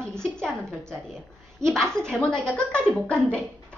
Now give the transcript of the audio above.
피기 쉽지 않은 별자리예요. 이 마스 제모나이가 끝까지 못 간대.